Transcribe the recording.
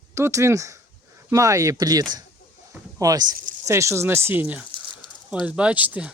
Тут він має плід. Ось, цей, що з насіння. Ось, бачите.